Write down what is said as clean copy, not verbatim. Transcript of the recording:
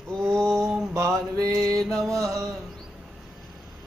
ॐ भानवे नमः।